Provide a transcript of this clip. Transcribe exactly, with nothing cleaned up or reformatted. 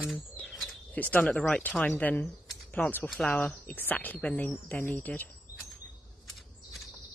If it's done at the right time, then plants will flower exactly when they, they're needed.